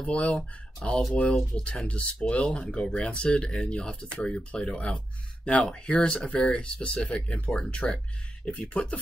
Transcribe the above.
Oil. Olive oil will tend to spoil and go rancid, and you'll have to throw your Playdough out. Now, here's a very specific important trick. If you put the